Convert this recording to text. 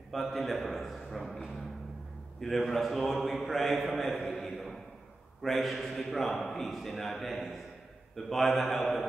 But deliver us from evil. Deliver us, Lord, we pray, from every evil. Graciously grant peace in our days, that by the help of